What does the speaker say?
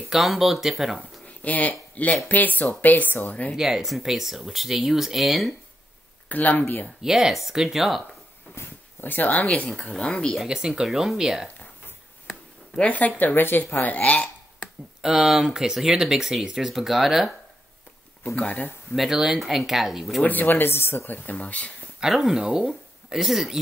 Combo different. Yeah, like peso, right? Yeah, it's in peso, which they use in Colombia. Yes, good job. So I'm guessing Colombia. I'm guessing Colombia. Where's like the richest part? Okay, so here are the big cities. There's Bogota, Medellin, and Cali. Which one does this look like the most? I don't know. This is.